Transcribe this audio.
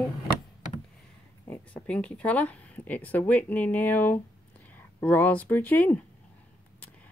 It's a pinky colour. It's a Whitney Neal Raspberry Gin.